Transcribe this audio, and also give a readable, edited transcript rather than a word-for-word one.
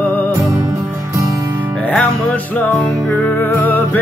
How much longer?